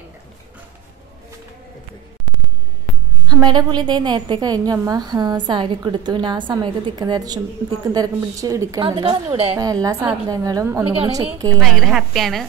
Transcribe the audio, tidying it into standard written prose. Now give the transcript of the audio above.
അമ്മയുടെ കുളി ഇതേ നേരത്തെ കഴിഞ്ഞു. അമ്മ സാരി കൊടുത്തു. പിന്നെ ആ സമയത്ത് തിക്കും തിരക്കും പിടിച്ച് എടുക്കണല്ലോ. അപ്പോൾ എല്ലാ സാധനങ്ങളും ഒന്നുകൂടി ചെക്ക് ചെയ്യാൻ ഭയങ്കര ഹാപ്പിയാണ്.